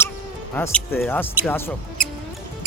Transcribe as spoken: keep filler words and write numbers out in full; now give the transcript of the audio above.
আস্তে আস্তে আসো।